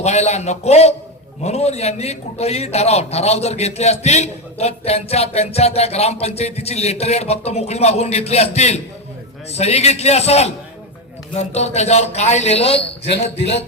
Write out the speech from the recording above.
व्हायला नको म्हणून यांनी कुठेही ठराव ठराव जर घेतले असतील तर त्यांच्या त्यांच्या त्या ग्रामपंचायतीची लेटरहेड फक्त मोकळी मागवून घेतली असतील, सही घेतली असेल, नंतर त्याच्यावर काय लिहिलं, ज्यानं दिलं.